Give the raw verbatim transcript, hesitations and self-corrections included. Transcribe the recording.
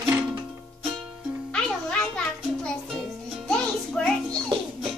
I don't like octopuses. They squirt ink.